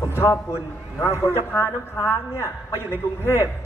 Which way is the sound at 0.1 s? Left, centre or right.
Left.